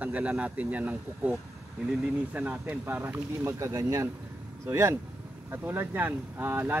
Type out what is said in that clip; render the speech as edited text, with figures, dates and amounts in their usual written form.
Tanggalan natin yan ng kuko, nililinisan natin para hindi magkaganyan. So yan, katulad niyan,